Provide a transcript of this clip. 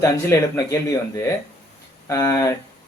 5ல எழுப்பின கேள்வி வந்து.